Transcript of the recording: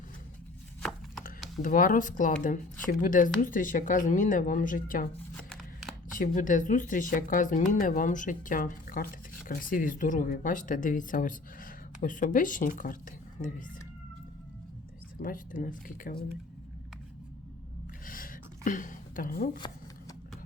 Два розклади. Чи буде зустріч, яка змінить вам життя? Чи буде зустріч, яка змінить вам життя? Карти такі красиві, здорові. Бачите, дивіться, ось обичні карти. Дивіться. Дивіться, бачите, наскільки вони. Так.